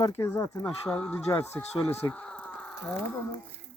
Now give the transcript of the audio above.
Varken zaten aşağı rica etsek, söylesek. Abi ama.